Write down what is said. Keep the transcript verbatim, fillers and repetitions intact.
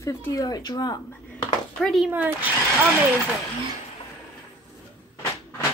fifty yard drum. Pretty much amazing.